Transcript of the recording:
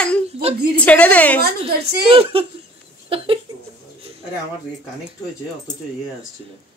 वो गिर ছেড়ে দে। उधर से। আরে আমার কানেক্ট হয়েছে, অথচ ইয়ে আসছিল।